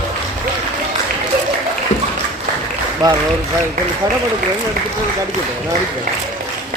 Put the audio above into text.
பாருங்க, ஒரு கொஞ்சம் படம் எடுக்கிறேன்னு எடுத்துட்டு எனக்கு அடிக்கட்டும், நான் அடிக்கிறேன்.